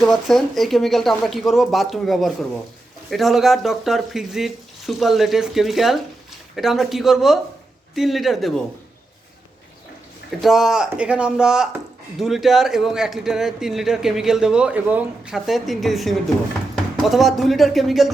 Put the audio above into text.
পাচ্ছেন, এই কেমিক্যালটা আমরা কি করব, বাথরুমে ব্যবহার করব। এটা হলো গা doctor Fixit super latest chemical. এটা আমরা কি করব, 3 লিটার দেব। এটা এখানে আমরা 2 লিটার এবং 1 লিটারে 3 লিটার কেমিক্যাল দেবো এবং সাথে 3 কেজি সিমেন্ট দেবো, অথবা 2 লিটার কেমিক্যাল।